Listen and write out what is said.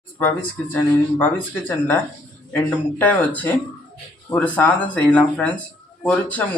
பவிஸ் kitchen. பவிஸ் கிச்சனில் 2 முட்டை வச்சு ஒரு சாதம் செய்யலாம் ஃப்ரெண்ட்ஸ். பொரிச்ச.